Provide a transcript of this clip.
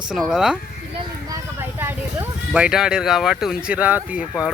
వస్తున్నావు కదా, పిల్లలు ఇందాక బయట ఆడారు. బయట ఆడారు కాబట్టి ఉంచిరా.